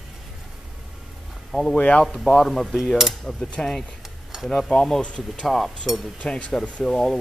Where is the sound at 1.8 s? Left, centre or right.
Left.